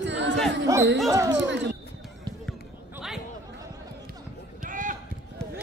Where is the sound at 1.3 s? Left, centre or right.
Right.